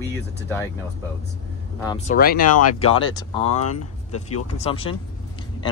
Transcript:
We use it to diagnose boats. So right now I've got it on the fuel consumption, and